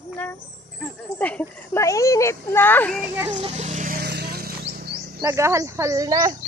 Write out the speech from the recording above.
Na. Mainit na. Nagahalhal na.